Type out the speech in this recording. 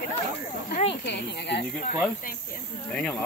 All right. Okay, I think I got it. Can you get close? Thank you. Hang on.